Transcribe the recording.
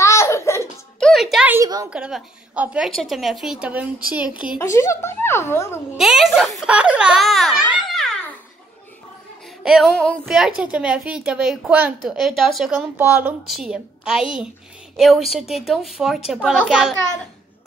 Tu tá aí, vamos gravar. Ó, pior dia da minha vida foi um dia que... A gente já tá gravando, amor. Deixa eu falar! O pior dia da minha vida foi quando eu tava jogando bola um dia. Aí, eu chutei tão forte a bola que ela... Cara.